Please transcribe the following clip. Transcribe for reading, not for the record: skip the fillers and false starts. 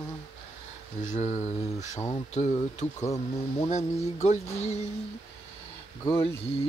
Je chante tout comme mon ami Goldie. Goldie.